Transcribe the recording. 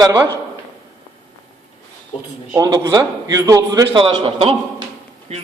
Var? 35. 19'a %35 talaş var. Tamam mı?